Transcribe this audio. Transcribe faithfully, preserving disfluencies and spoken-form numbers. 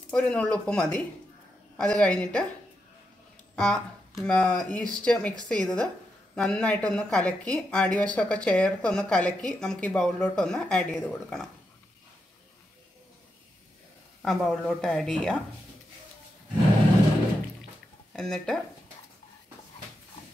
ഒരു നുള്ളുപ്പ് മതി. അത് കഴിഞ്ഞിട്ട് ആ ഈസ്റ്റ് മിക്സ് ചെയ്തത് നന്നായിട്ടൊന്ന് കലക്കി, അടിവശമൊക്കെ ചേർത്തൊന്ന് കലക്കി നമുക്ക് ഈ ബൗളിലോട്ടൊന്ന് ആഡ് ചെയ്ത് കൊടുക്കണം. ആ ബൗളിലോട്ട് ആഡ് ചെയ്യുക. എന്നിട്ട്